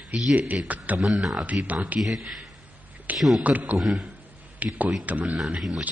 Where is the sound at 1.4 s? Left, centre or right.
Right.